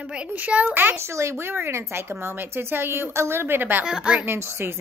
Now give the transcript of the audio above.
Britton Show. Actually, we were going to take a moment to tell you a little bit about the Britton and Susan.